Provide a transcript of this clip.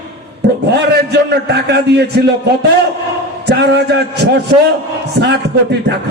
ঘরের জন্য টাকা দিয়েছিল কত? 4660 কোটি টাকা।